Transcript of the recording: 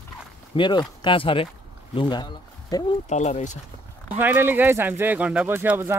मेरो कहाँ छ अरे ढुङ्गा? ए ऊ तल रहेछ। फाइनली गाइस हामी चाहिँ एक घन्टापछि अब।